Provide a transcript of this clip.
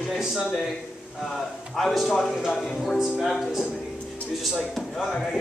Next Sunday, I was talking about the importance of baptism, and he was just like, you know, I gotta get